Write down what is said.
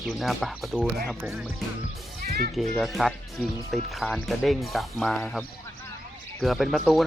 อยู่หน้าปากประตูนะครับผมเมื่อกี้นี้พี่เจก็ซัดยิงติดคานกระเด้งกลับมาครับ เกือบเป็นประตู